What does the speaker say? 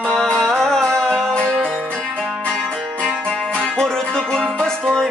Mal. Por tu culpa estoy.